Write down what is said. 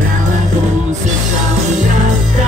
Kun se.